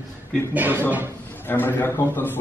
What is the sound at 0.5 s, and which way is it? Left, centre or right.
Speech, right.